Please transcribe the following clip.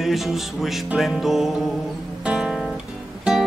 O esplendor.